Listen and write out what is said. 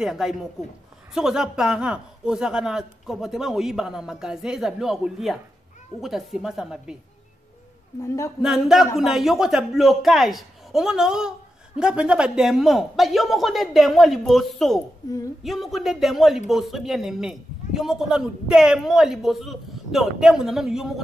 Ya ngai moko, soki oza parent, ozalaka na comportement oyibaka na magasin, eza biloko ya kolia, okota semence ya mabe na ndako na yo, okota blocage. Omona o nga mpenza badémon, yo moko nde démon liboso. Yo moko nde démon liboso, bien aimé, yo moko nanu démon liboso. Donc démon na nanu yo moko.